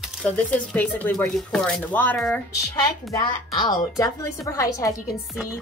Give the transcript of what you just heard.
So this is basically where you pour in the water. Check that out. Definitely super high tech. You can see